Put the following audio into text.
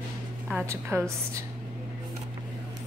to post.